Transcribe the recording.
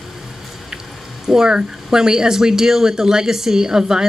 Or as we deal with the legacy of violence.